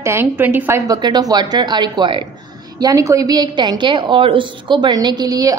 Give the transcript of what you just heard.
Tank 25 bucket of water are required. यानी कोई भी एक टैंक है और उसको भरने के लिए।